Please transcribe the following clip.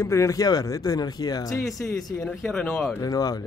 Siempre energía verde, esto es energía... Sí, energía renovable. Renovable.